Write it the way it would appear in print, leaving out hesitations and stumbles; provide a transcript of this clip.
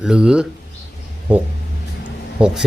หรือ 6 6